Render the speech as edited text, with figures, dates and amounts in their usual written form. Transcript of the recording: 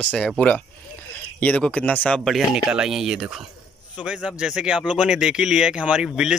से है पूरा। ये देखो कितना साफ बढ़िया निकल आई है, ये देखो। सो गाइस अब जैसे कि आप लोगों ने देख ही लिया है कि हमारी विलेज।